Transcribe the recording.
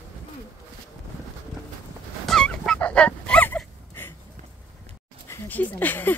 She's.